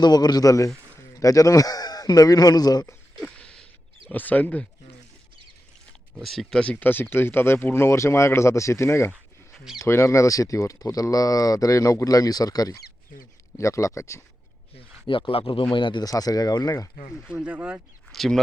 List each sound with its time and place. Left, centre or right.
0.0 s a man's voice: left
3.2 s a sound: centre
4.1 s speech: left
6.1 s speech: centre
6.6 s speech: centre; by 14.2 s left
15.0 s speech: left
16.0 s speech: left
17.2 s speech: centre
18.1 s a sound: centre